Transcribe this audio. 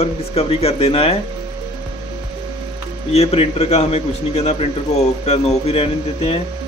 Discovery कर देना है। ये प्रिंटर का हमें कुछ नहीं करना, प्रिंटर को of turn off ही रहने देते हैं।